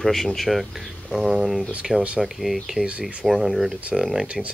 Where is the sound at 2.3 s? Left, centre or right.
Centre.